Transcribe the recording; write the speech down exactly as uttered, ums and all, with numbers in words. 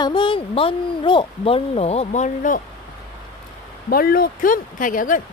다음은 먼로, 먼로, 먼로, 먼로 금 가격은